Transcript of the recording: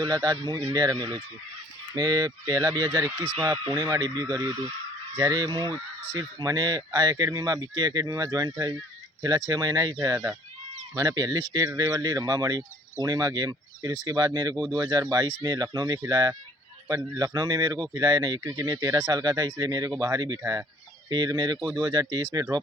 દૌલત આજ હું ઇન્ડિયા રમેલો છું. મેં પહેલાં 2021માં પુણેમાં ડેબ્યુ કર્યું હતું, જ્યારે હું સિર્ફ મને આ એકેડમીમાં, બીકે એકેડમીમાં જોઈન થઈ છેલ્લા 6 મહિના ही થયા હતા. મને પહેલી સ્ટેટ લેવલની રમવા મળી પુણેમાં गेम. फिर उसके बाद मेरे को 2022 में लखनऊ में खिलाया, पर लखनऊ में मेरे को खिलाया नहीं, क्योंकि मैं 13 साल का था, इसलिए मेरे को बाहर ही बिठाया। फिर मेरे को 2023 में ड्रॉप।